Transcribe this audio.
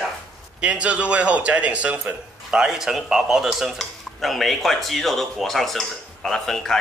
腌制入味后，加一点生粉，打一层薄薄的生粉，让每一块鸡肉都裹上生粉，把它分开。